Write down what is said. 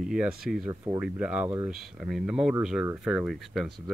The ESCs are $40. I mean, the motors are fairly expensive.